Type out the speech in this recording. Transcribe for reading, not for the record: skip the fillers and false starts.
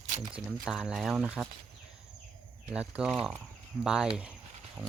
เป็นสีน้ำตาลแล้วนะครับ แล้วก็ใบของ